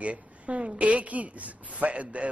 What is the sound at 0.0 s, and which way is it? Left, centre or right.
A man's voice, right.